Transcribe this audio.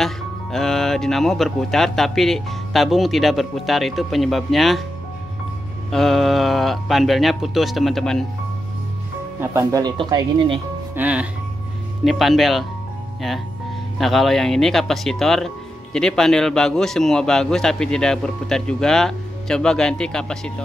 Dinamo berputar tapi tabung tidak berputar, itu penyebabnya panbelnya putus teman-teman. Nah, panbel itu kayak gini nih. Nah, ini panbel ya. Nah, kalau yang ini kapasitor. Jadi panel bagus, semua bagus tapi tidak berputar juga. Coba ganti kapasitor.